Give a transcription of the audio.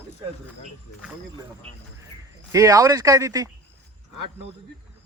हे ॲव्हरेज काय देते? 8-9.